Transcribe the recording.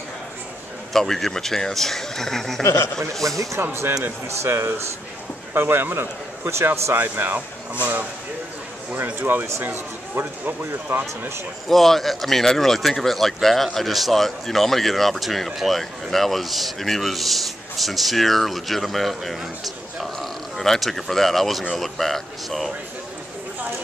Thought we'd give him a chance. When he comes in and he says, by the way, I'm going to put you outside now. We're going to do all these things. What were your thoughts initially? Well, I mean, I didn't really think of it like that. I just thought, you know, I'm going to get an opportunity to play. And he was sincere, legitimate, and I took it for that. I wasn't going to look back. So.